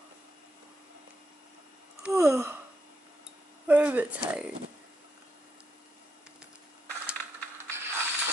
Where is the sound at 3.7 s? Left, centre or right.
Centre.